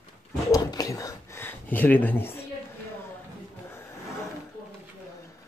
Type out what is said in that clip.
Блин, еле донес.